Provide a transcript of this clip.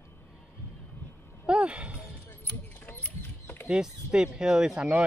This steep hill is annoying.